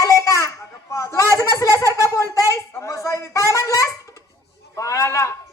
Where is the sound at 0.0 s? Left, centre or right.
Left.